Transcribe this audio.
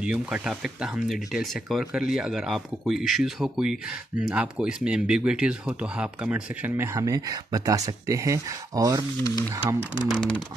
का टॉपिक था, हमने डिटेल से कवर कर लिया। अगर आपको कोई इश्यूज़ हो, कोई आपको इसमें एम्बिग्विटीज़ हो, तो आप कमेंट सेक्शन में हमें बता सकते हैं और हम।